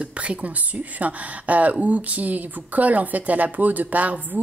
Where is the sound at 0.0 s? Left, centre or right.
Right.